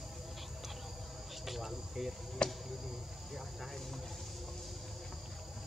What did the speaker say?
វ៉ាលគេទីនេះវាអស់តែ។